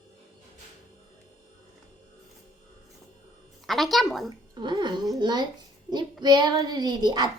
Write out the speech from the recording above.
അടയ്ക്കാൻ പോന്നു. എന്നാൽ ഇനി വേറൊരു രീതി.